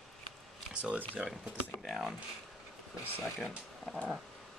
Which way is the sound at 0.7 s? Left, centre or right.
Right.